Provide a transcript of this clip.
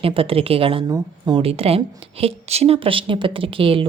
ಪತ್ರಿಕೆಗಳನ್ನು ನೋಡಿದರೆ ಹೆಚ್ಚಿನ ಪ್ರಶ್ನೆ ಪತ್ರಿಕೆಯಲ್ಲೂ.